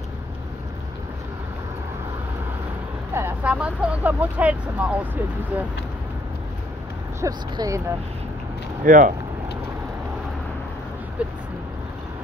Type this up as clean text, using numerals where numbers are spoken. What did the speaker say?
Ja, das sah man von unserem Hotelzimmer aus hier, diese Schiffskräne. Ja. Spitzen.